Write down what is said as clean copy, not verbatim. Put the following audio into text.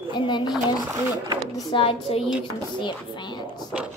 And then here's the side so you can see it, fans.